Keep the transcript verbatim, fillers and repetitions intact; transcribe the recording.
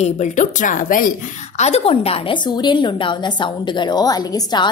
Able to travel. അതുകൊണ്ടാണ് സൂര്യനിലുണ്ടാവുന്ന സൗണ്ടുകളോ അല്ലെങ്കിൽ star.